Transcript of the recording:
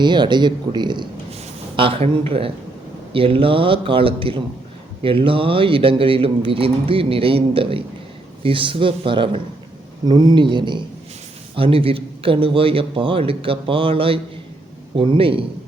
அடையக்கூடியது. அகன்ற எல்லா காலத்திலும் எல்லா இடங்களிலும் விரிந்து நிறைந்தவை விஸ்வ பரவன் நுண்ணியனே. அணுவிற்கணுவாய் அப்பாலுக்கு அப்பாலாய் உன்னை.